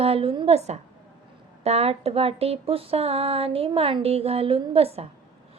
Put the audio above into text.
घालून बसा. ताट वाटी पुसा आणि मांडी घालून बसा.